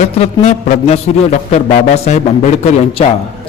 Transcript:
Bharat Ratna प्रज्ञासूर्य doctor Babasaheb Ambedkar यांच्या.